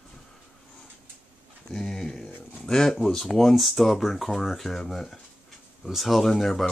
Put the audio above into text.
And that was one stubborn corner cabinet. It was held in there by